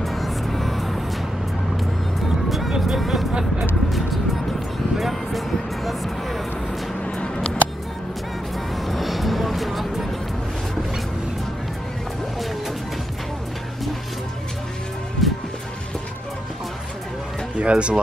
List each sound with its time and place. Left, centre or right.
0.0 s music: centre
2.9 s vehicle: centre
4.9 s music: centre
7.1 s a sound: left
8.7 s music: centre
15.2 s music: centre
17.6 s speech: right